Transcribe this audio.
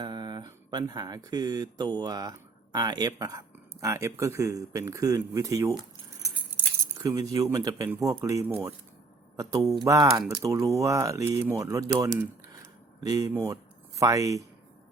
ปัญหาคือตัว RF อะครับ RF ก็คือเป็นคลื่นวิทยุ คลื่นวิทยุมันจะเป็นพวกรีโมท ประตูบ้าน ประตูรั้ว รีโมทรถยนต์ รีโมทไฟ